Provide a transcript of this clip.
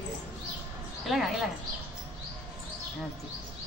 ఇలాగా ఇలాగా. అది.